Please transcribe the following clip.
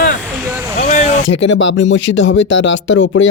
যেখানে বাবরি মসজিদ হবে তার রাস্তার ওপরেই।